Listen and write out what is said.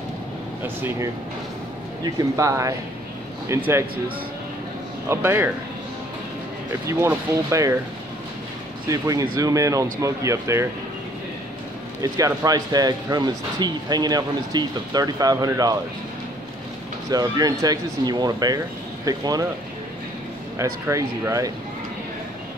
Let's see here. You can buy in Texas a bear. If you want a full bear, see if we can zoom in on Smokey up there. It's got a price tag from his teeth, hanging out from his teeth, of $3,500. So if you're in Texas and you want a bear, pick one up. That's crazy, right?